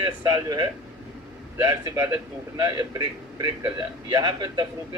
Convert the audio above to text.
साल जो है जाहिर सी बात है टूटना या ब्रेक कर जाना। यहाँ पे तफरूक।